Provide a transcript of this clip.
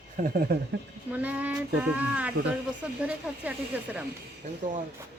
মনে হয় তা 8-10 বছর ধরে খাচ্ছি আটিশ গাছের আম। তাহলে তোমার।